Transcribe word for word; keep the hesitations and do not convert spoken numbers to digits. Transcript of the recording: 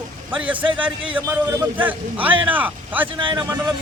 మరి ఎస్ఐ గారికి, ఎంఆర్ఓ గారికి పంపితే ఆయన కాశీనాయన మండలం.